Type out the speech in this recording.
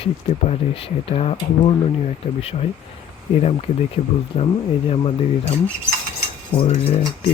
শিখতে পারে সেটা অবর্ণনীয় একটা বিষয়। ইরামকে দেখে বুঝলাম, এই যে আমাদের ইরাম, ওর।